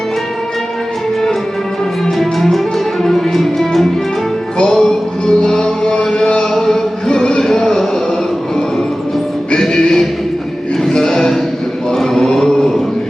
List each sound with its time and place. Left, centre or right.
2.1 s music: centre
5.8 s chant: left
6.5 s a sound: centre
9.6 s music: centre
11.9 s chant: centre